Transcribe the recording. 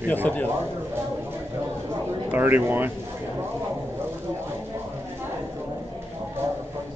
Yes, it is. 31.